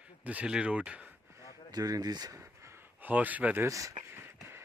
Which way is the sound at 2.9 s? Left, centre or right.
Right.